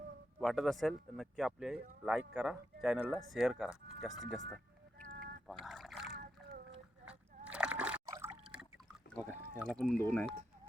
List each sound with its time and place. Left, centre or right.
0.3 s speech: centre
4.9 s duck: right
5.6 s a sound: centre
6.1 s splash: right
7.0 s slosh: centre
9.6 s speech: centre